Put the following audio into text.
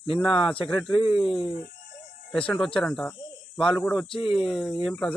నిన్న secretary president వచ్చారంట. వాళ్ళు కూడా వచ్చి ఏం ప్రజ.